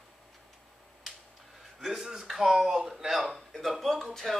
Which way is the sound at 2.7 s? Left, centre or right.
Centre.